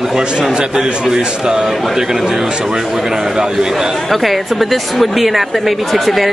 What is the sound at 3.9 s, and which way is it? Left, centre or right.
A woman's voice, centre.